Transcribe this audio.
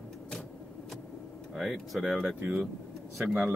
Right, so they'll let you signal.